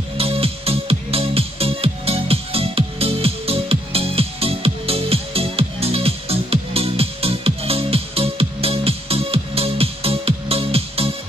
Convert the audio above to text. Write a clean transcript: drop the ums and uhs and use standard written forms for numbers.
(no speech)